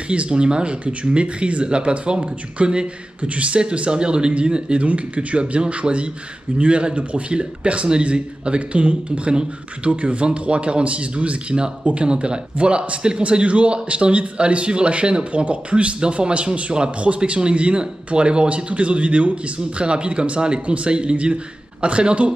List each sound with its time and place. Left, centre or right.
0.1 s a man's voice: right
2.6 s a man's voice: right
4.8 s a man's voice: right
20.6 s speech: right
20.9 s a man's voice: right